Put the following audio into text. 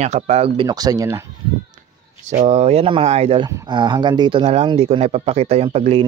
Kapag binuksan nyo na. So yan na mga idol. Hanggang dito na lang, hindi ko na ipapakita yung paglinis.